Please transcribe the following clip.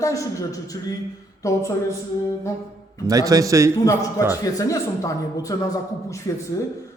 Tańszych rzeczy, czyli to, co jest no, Najczęściej tu na przykład tak. świece nie są tanie, bo cena zakupu świecy